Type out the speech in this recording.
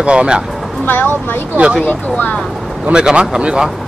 個咩啊？唔係，我唔係呢個，呢個呢個啊。咁你撳啊，撳呢個啊。